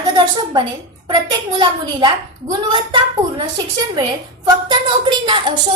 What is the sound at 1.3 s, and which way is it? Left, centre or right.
Speech, centre.